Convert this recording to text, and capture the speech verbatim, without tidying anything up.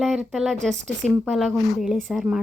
ಇರುತ್ತಲ್ಲ, ಜಸ್ಟ್ ಸಿಂಪಲಾಗಿ ಒಂದು ಬೇಳೆ ಸಾರು.